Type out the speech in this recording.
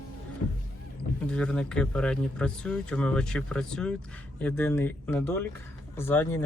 Двірники передні працюють, омивачі працюють. Єдиний недолік — задній.